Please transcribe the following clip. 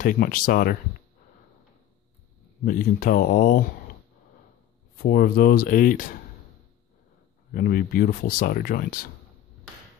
take much solder. But you can tell all 4 of those 8 are going to be beautiful solder joints.